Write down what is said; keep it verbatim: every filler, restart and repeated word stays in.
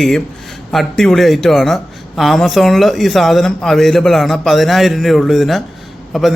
ചെയ്യും. അടിപൊളി ഐറ്റമാണ്. ആമസോണിൽ ഈ സാധനം അവൈലബിൾ ആണ്. പതിനായിരം രൂപയുള്ളൂ ഇതിന്. അപ്പം.